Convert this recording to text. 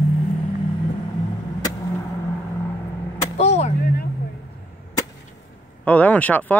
4. Oh, that one shot 5.